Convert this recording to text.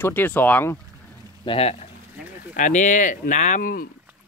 ชุดที่สอง นะฮะ อันนี้น้ำ